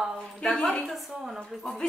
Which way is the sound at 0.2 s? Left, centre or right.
Centre.